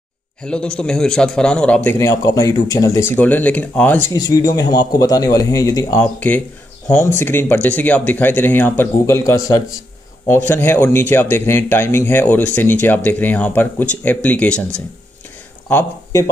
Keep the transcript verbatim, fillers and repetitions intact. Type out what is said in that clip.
Hello दोस्तों, मैं हूं इरशाद फरहान और आप देख रहे हैं आपका अपना यूट्यूब चैनल देसी गोल्डन। लेकिन आज की इस वीडियो में हम आपको बताने वाले हैं, यदि आपके होम स्क्रीन पर जैसे कि आप दिखाई दे रहे हैं यहाँ पर गूगल का सर्च ऑप्शन है और नीचे आप देख रहे हैं टाइमिंग है और उससे नीचे आप देख रहे हैं यहाँ पर कुछ एप्लीकेशंस हैं। आपके।